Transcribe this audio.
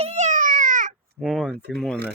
Вон Тимона.